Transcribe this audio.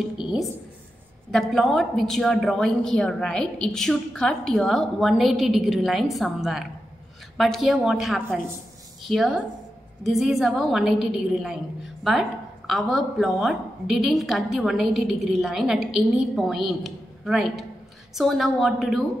Is the plot which you are drawing here, right? It should cut your 180 degree line somewhere. But here what happens? Here this is our 180 degree line, but our plot didn't cut the 180 degree line at any point, right? So now what to do?